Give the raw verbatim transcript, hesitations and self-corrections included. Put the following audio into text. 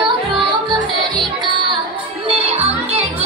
रोब तरीका मेरे आगे।